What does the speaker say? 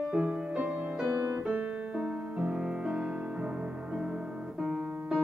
(no speech)